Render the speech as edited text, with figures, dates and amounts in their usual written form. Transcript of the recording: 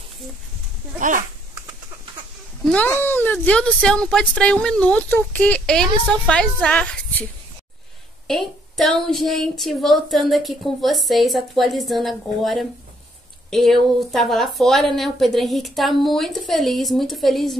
Olha lá. Não, meu Deus do céu, não pode distrair um minuto que ele só faz arte. Então, gente, voltando aqui com vocês, atualizando agora. Eu tava lá fora, né? O Pedro Henrique tá muito feliz, muito feliz.